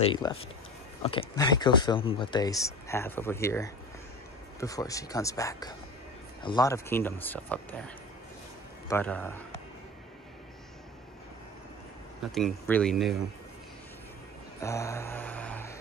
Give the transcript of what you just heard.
Lady left. Okay, let me go film what they have over here before she comes back. A lot of Kingdom stuff up there, but nothing really new.